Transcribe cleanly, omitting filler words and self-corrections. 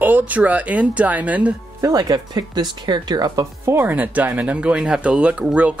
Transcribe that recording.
Ultra in Diamond. I feel like I've picked this character up before in a diamond. I'm going to have to look real